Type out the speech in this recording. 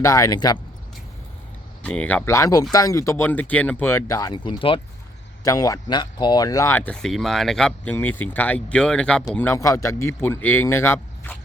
ได้นะครับ นี่ครับร้านผมตั้งอยู่ตำบลตะเคียนอำเภอด่านขุนทด จังหวัดนครราชสีมานะครับ ยังมีสินค้าเยอะนะครับ ผมนำเข้าจากญี่ปุ่นเองนะครับ